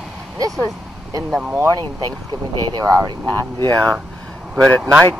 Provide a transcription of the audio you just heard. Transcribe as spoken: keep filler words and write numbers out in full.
This was in the morning Thanksgiving Day. They were already packed. Yeah, but at night.